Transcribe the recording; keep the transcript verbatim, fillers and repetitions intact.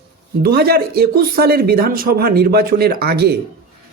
দু হাজার একুশ সালের বিধানসভা নির্বাচনের আগে।